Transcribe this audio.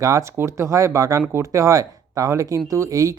গাছ করতে হয়, বাগান করতে হয়, তাহলে কিন্তু এই।